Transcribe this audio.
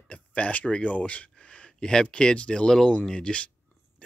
The faster it goes. You have kids, they're little, and you just,